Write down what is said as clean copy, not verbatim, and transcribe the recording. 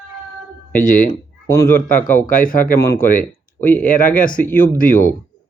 এই যে উনজোর তাকাও, কাইফা কেমন করে, ওই এর আগে আছে ইউবদিও।